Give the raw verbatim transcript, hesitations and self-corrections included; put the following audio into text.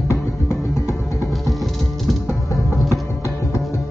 (no speech)